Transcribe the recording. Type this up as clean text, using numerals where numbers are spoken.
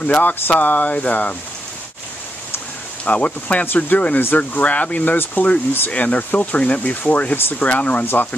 Dioxide. What the plants are doing is they're grabbing those pollutants and they're filtering it before it hits the ground and runs off.